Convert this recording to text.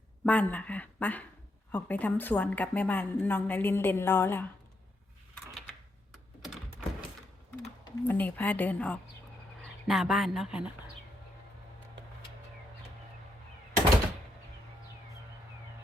บ้านล่ะค่ะไปออกไปทำสวนกับแม่บ้านน้องนลินเล่นรอแล้ว วันนี้พาเดินออก หน้าบ้านเนาะค่ะเนาะ